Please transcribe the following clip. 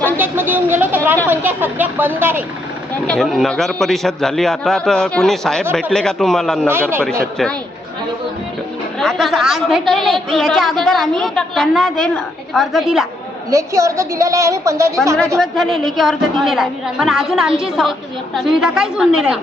पंचायतमध्ये येऊन गेलो तर ग्रामपंचायत सध्या बंद आहे. हे नगर परिषद झाली आता, तर कुणी साहेब भेटले का तुम्हाला नगर परिषदचे? आता आज भेटले नाही, तर याच्या अगोदर आम्ही त्यांना अर्ज दिला. लेखी अर्ज दिलेला आहे आम्ही 15 दिवस. 15 दिवस झाले लेखी अर्ज दिलेला आहे, पण अजून आमची सुविधा काहीच होऊन नाही राहिली.